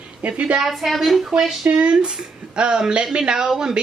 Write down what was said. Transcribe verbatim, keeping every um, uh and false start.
If you guys have any questions, um, let me know and be